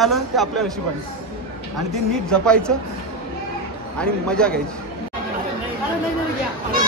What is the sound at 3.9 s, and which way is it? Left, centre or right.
Speech, centre.